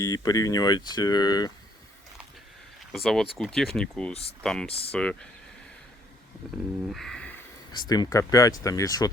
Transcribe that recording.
І порівнювати заводську техніку там, з тим К5 там, і що.